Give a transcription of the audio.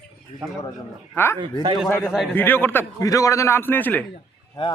হ্যাঁ, ভিডিও করার জন্য আর্মস নিয়েছিলে?